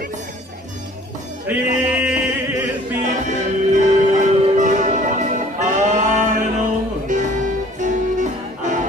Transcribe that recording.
Please be true. I know.